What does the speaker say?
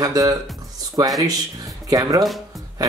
Have the squarish camera.